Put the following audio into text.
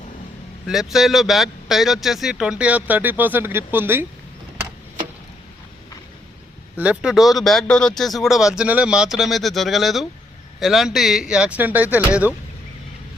Left సైడ్లో back tyre వచ్చేసి 20 or 30% grip ఉంది. Left door, back door వచ్చేసి కూడా ఒరిజినలే, మార్చడం అయితే జరగలేదు. ఎలాంటి యాక్సిడెంట్ అయితే లేదు.